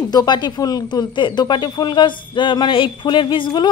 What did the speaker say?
দোপাটি ফুল তুলতে। দোপাটি ফুল গাছ মানে এই ফুলের বীজগুলো।